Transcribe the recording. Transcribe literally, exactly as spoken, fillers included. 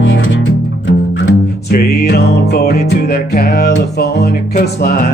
Straight on forty to that California coastline.